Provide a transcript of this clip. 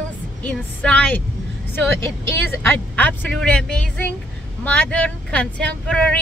Inside. So it is absolutely amazing, modern, contemporary.